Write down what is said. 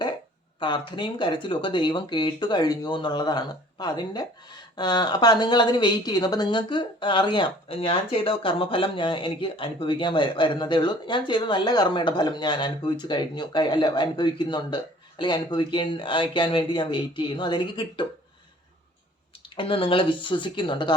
പ്രാർത്ഥനയും കരച്ചിലും ഒക്കെ ദൈവം കേട്ടു കഴിഞ്ഞു എന്നുള്ളതാണ്. അപ്പം നിങ്ങളതിന് വെയിറ്റ് ചെയ്യുന്നു. അപ്പം നിങ്ങൾക്ക് അറിയാം, ഞാൻ ചെയ്ത കർമ്മഫലം എനിക്ക് അനുഭവിക്കാൻ വരുന്നതേ ഉള്ളൂ. ഞാൻ ചെയ്ത നല്ല കർമ്മയുടെ ഫലം ഞാൻ അനുഭവിച്ചു കഴിഞ്ഞു, അല്ല അനുഭവിക്കുന്നുണ്ട്, അല്ലെങ്കിൽ അനുഭവിക്കാൻ വേണ്ടി ഞാൻ വെയിറ്റ് ചെയ്യുന്നു, അതെനിക്ക് കിട്ടും എന്ന് നിങ്ങൾ വിശ്വസിക്കുന്നുണ്ട്.